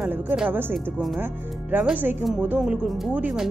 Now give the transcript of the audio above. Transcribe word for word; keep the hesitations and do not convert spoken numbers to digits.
அளவுக்கு ரவை சேர்த்துக்கோங்க. ரவை சேர்க்கும் போது உங்களுக்கு பூரி வந்து